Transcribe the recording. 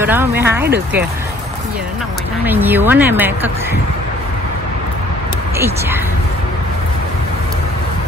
Đó mới hái được kìa. Giờ nó nằm ngoài này nhiều quá nè mẹ. Ây chà.